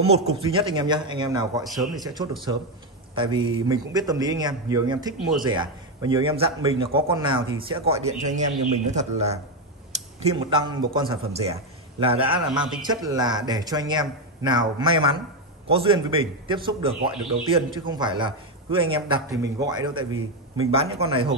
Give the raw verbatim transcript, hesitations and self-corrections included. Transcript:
Một cục duy nhất anh em nhé. Anh em nào gọi sớm thì sẽ chốt được sớm. Tại vì mình cũng biết tâm lý anh em, nhiều anh em thích mua rẻ và nhiều anh em dặn mình là có con nào thì sẽ gọi điện cho anh em, nhưng mình nói thật là khi một đăng một con sản phẩm rẻ là đã là mang tính chất là để cho anh em nào may mắn có duyên với mình tiếp xúc được gọi được đầu tiên, chứ không phải là cứ anh em đặt thì mình gọi đâu. Tại vì mình bán những con này hầu.